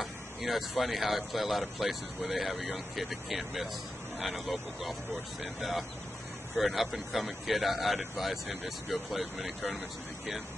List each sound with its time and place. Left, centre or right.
0.0 s speech: centre